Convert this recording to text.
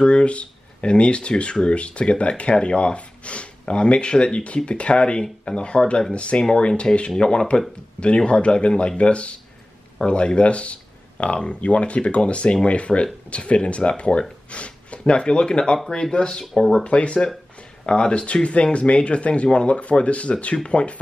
Screws and these two screws to get that caddy off. Make sure that you keep the caddy and the hard drive in the same orientation. You don't want to put the new hard drive in like this or like this. You want to keep it going the same way for it to fit into that port. Now, if you're looking to upgrade this or replace it, there's two things, major things you want to look for. This is a 2.5